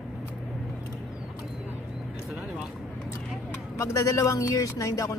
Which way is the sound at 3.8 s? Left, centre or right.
Left.